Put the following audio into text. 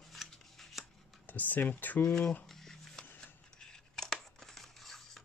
The same tool.